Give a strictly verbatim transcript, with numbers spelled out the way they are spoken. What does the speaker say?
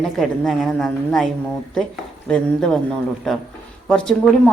കിടന്ന് അങ്ങനെ നന്നായി മൂത്ത് വെന്ത് വന്നോളൂ കേട്ടോ. കുറച്ചും കൂടി.